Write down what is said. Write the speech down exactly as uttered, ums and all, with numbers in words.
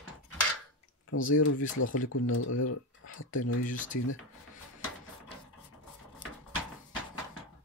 كنزيرو ال vis الآخر اللي كنا غير حاطينه جوستينه.